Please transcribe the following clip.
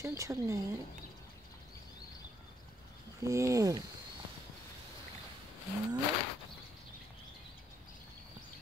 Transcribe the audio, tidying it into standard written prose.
춤췄네. 우리, 어?